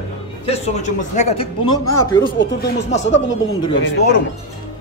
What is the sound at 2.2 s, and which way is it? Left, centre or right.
Speech, left.